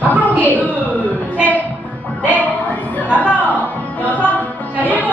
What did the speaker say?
앞으로 오기. 둘, 셋, 넷, 다섯, 여섯, 일곱.